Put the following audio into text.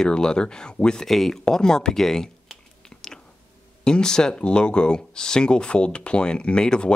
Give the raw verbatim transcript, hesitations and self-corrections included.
Leather with a Audemars Piguet inset logo single fold deployant made of